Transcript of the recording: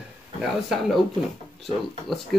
Now it's time to open them. So let's get